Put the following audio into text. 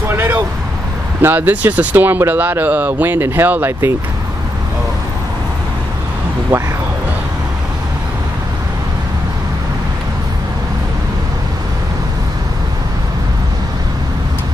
Tornado? No, this is just a storm with a lot of wind and hail, I think. Oh. Wow.